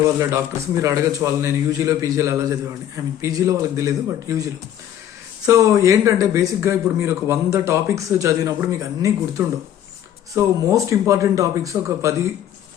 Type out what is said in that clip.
హైదరాబాద్లో డాక్టర్స్, మీరు అడగచ్చు వాళ్ళు నేను యూజీలో పీజీలో ఎలా చదివేవాడిని. I mean పీజీలో వాళ్ళకి తెలియదు, బట్ యూజీలో. సో ఏంటంటే బేసిక్గా ఇప్పుడు మీరు ఒక 100 టాపిక్స్ చదివినప్పుడు మీకు అన్నీ గుర్తుండవు. So most important topics ఒక 10.